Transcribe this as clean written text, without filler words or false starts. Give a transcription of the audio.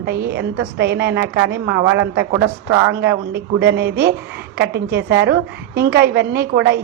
ఉంటాయి. ఎంత స్ట్రెయిన్ అయినా కానీ మా వాళ్ళంతా కూడా స్ట్రాంగ్గా ఉండి గుడి అనేది కట్టించేశారు. ఇంకా ఇవన్నీ కూడా.